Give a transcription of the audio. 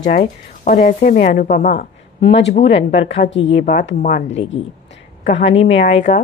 जाए और ऐसे में अनुपमा मजबूरन बरखा की ये बात मान लेगी। कहानी में आएगा।